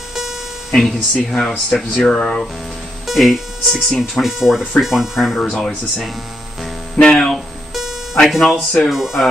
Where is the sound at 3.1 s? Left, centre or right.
Centre.